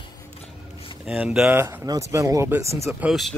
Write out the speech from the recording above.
And I know it's been a little bit since I posted.